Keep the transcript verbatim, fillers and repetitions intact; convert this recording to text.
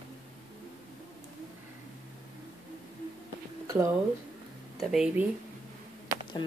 Clothes, the baby, the